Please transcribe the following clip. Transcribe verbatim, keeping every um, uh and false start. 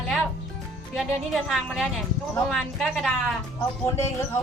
แล้ว เดือนเดือนที่เดินทางมาแล้วเนี่ยก็ประมาณกรกฎา เอาคนเองหรือเขา